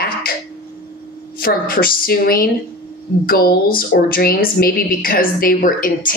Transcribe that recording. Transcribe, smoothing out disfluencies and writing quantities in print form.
From pursuing goals or dreams, maybe because they were